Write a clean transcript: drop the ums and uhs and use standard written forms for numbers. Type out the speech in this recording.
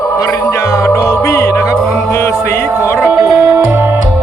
ปริญญาโดบี้นะครับอำเภอศรีขอรภูมิ